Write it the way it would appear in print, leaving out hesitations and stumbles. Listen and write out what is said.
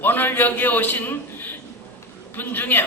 오늘 여기에 오신 분 중에.